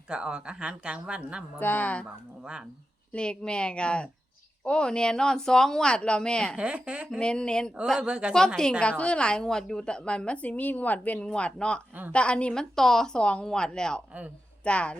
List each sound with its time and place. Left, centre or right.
0.1 s speech: centre
1.5 s speech: left
3.1 s a woman's voice: centre
6.6 s speech: centre
7.2 s a woman's voice: centre
8.0 s a woman's voice: centre
8.8 s a woman's voice: centre